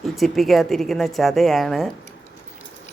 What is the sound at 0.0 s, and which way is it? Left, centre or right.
Speech, centre.